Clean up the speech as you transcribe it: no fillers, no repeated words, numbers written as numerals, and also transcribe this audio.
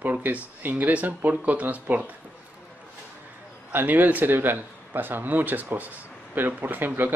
Porque ingresan por cotransporte. A nivel cerebral pasan muchas cosas, pero por ejemplo acá